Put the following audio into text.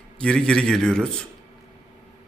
Geri geri geliyoruz.